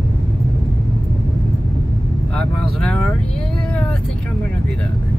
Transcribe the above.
5 miles an hour? Yeah, I think I'm not going to do that.